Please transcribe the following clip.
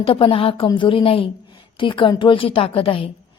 शांतपणा हा कमजोरी नाही, ती कंट्रोलची ताकद आहे.